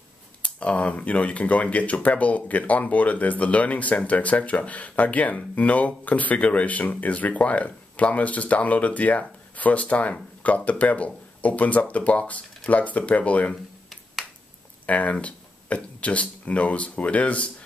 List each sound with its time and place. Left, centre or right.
0.4 s speech: left
14.9 s speech: left